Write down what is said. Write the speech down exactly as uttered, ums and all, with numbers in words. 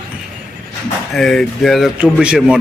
এই দুই হাজার চব্বিশের মডেল।